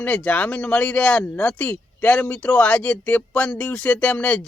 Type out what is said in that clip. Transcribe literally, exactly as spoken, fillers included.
જામીન મળી રહ્યા નથી. ત્યારે મિત્રો, આજે ત્રેપન દિવસે તેમને.